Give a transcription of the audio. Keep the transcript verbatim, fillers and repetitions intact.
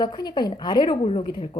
크니까 얘는 아래로 볼록이 될 거고.